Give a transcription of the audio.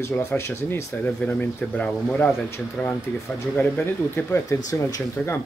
Sulla fascia sinistra ed è veramente bravo. Morata è il centravanti che fa giocare bene tutti, e poi attenzione al centrocampo.